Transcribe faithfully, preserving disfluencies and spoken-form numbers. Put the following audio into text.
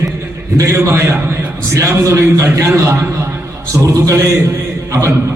എന്തെങ്കിലും പറയാ. ഇസ്ലാം എന്ന് പറയുന്നത് കളിക്കാനുള്ളതാണ് സുഹൃത്തുക്കളെ. അപ്പം.